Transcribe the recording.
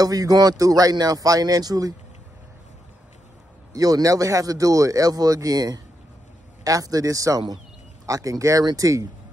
Whatever you're going through right now financially, you'll never have to do it ever again after this summer. I can guarantee you.